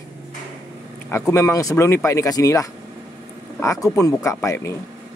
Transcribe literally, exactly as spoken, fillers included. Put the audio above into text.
Aku memang sebelum ni pipe ni kat sini lah. Aku pun buka pipe ni.